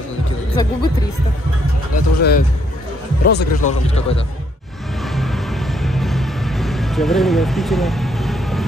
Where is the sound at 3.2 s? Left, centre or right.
Left.